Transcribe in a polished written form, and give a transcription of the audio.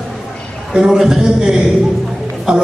En lo referente a